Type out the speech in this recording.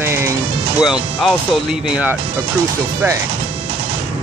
Well, also leaving out a crucial fact.